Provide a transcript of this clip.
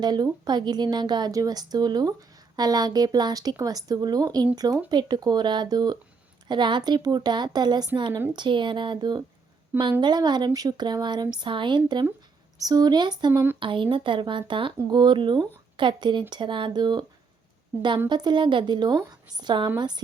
పగిలిన గాజు వస్తువులు, అలాగే ప్లాస్టిక్ వస్తువులు ఇంట్లో పెట్టుకోరాదు. రాత్రిపూట తలస్నానం చేయరాదు. మంగళవారం, శుక్రవారం సాయంత్రం సూర్యాస్తమం అయిన తర్వాత గోర్లు కత్తిరించరాదు. దంపతుల గదిలో రామ.